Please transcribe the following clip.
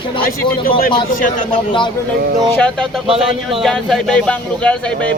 Ay, si Tito Boy, mag-shoutout ako. Shoutout ako sa inyo dyan sa iba-ibang lugar, sa iba-ibang